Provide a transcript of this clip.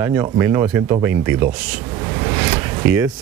Año 1922. Y es